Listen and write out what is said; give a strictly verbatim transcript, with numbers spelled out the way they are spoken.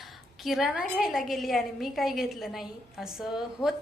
किराणा घ्यायला गेली आणि मी काही घेतलं नाही असं होत.